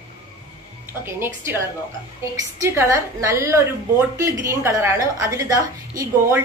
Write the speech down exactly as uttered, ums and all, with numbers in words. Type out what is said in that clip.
Okay, next colour നോക്കാം. Next colour നല്ലൊരു bottle green കളറാണ്. അതിലിതാ ഈ ഗോൾഡ്.